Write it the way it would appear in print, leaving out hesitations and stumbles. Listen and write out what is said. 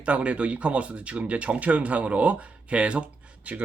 그래도 이커머스도 지금 이제 정체 현상으로 계속 지금.